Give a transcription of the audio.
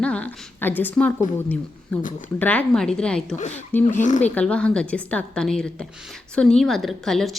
Adjust ಮಾಡ್ಕೋಬೋದು ನೀವು. ನೋಡ್ಬೋದು, ಡ್ರ್ಯಾಗ್ ಮಾಡಿದರೆ ಆಯಿತು, ನಿಮ್ಗೆ ಹೆಂಗೆ ಬೇಕಲ್ವ ಹಂಗೆ ಅಡ್ಜಸ್ಟ್ ಆಗ್ತಾನೆ ಇರುತ್ತೆ. ಸೊ ನೀವು ಅದರ ಕಲರ್.